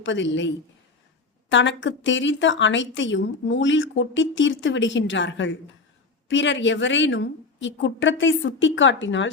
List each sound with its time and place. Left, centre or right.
0.0 s speech: left